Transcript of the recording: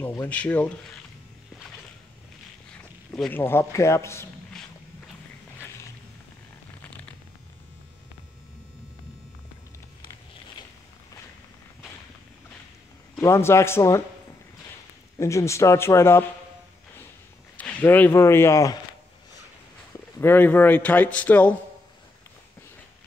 Windshield, original hubcaps. Runs excellent. Engine starts right up. Very, very, very, very tight still.